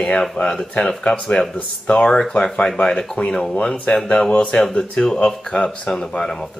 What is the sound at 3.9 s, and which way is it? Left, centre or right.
Speech, left.